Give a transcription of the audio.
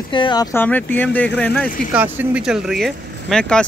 इसके आप सामने TM देख रहे हैं ना, इसकी कास्टिंग भी चल रही है। मैं कास्ट